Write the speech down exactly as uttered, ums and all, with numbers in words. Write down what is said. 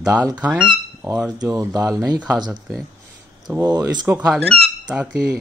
दाल खाएं और जो दाल नहीं खा सकते तो वो इसको खा लें ताकि।